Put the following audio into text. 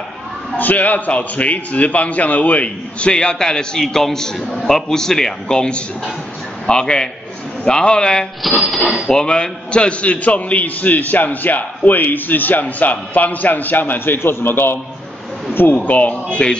所以要找垂直方向的位移，所以要带的是1公尺，而不是2公尺。OK，然后呢，我们这是重力是向下，位移是向上，方向相反，所以做什么功？负功，所以。